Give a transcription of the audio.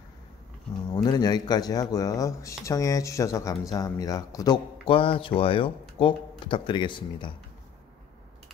오늘은 여기까지 하고요. 시청해 주셔서 감사합니다. 구독과 좋아요 꼭 부탁드리겠습니다.